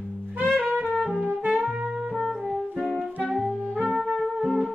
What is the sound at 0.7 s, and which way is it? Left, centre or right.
Music, right.